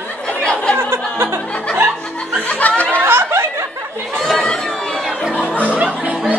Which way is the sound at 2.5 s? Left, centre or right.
Left.